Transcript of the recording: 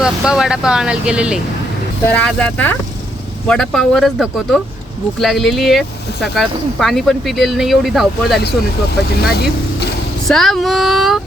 पप्पा वडापाव आणायला गेलेले. तर आज आता वडापावरच धकवतो. भूक लागलेली आहे, सकाळपासून पाणी पण पिलेलं नाही, एवढी धावपळ झाली सोनूच्या पप्पाची आणि माझी. सामू.